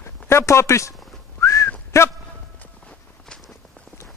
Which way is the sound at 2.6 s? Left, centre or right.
Centre.